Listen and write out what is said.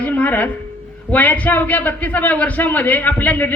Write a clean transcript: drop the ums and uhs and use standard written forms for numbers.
महाराज वयाच्या अवघ्या 32व्या वर्षामध्ये आपल्या.